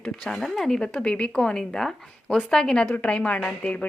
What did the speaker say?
YouTube channel. ನಾನಿವತ್ತು baby ಕಾರ್ನಿಂದ ಹೊಸ್ದಾಗಿ ಏನಾದರೂ ಟ್ರೈ ಮಾಡೋಣ ಅಂತ ಹೇಳ್ಬಿಟ್ಟು.